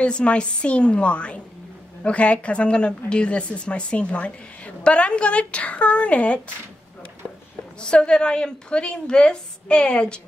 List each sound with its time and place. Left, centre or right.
0.0 s a woman's voice: left
7.9 s a woman's voice: centre